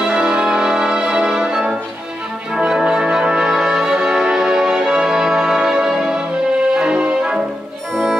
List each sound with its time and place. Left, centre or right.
0.0 s music: centre
7.9 s music: centre